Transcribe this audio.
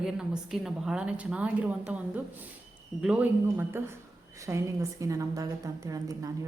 ನಮ್ಮ ಸ್ಕಿನ್ ಬಹಳನೇ ಚೆನ್ನಾಗಿರುವಂಥ ಒಂದು ಗ್ಲೋಯಿಂಗು ಮತ್ತು ಶೈನಿಂಗ್ ಸ್ಕಿನ್ ನಮ್ದಾಗತ್ತೆ ಅಂತ ಹೇಳಂದಿನಿ ನಾನು.